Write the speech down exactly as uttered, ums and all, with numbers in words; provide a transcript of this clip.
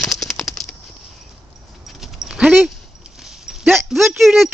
Allez. Veux-tu les